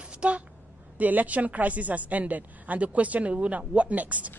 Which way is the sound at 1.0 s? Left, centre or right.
Right.